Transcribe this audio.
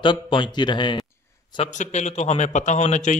तक पहुंचती रहें। सबसे पहले तो हमें पता होना चाहिए।